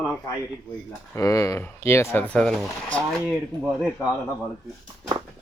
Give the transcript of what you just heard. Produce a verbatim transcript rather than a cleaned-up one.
காய் வெட்டிட்டு போய்க்கலாம். ம், கீழே சத சதன்னு. காயை எடுக்கும்போது காலெல்லாம் வழுக்கு.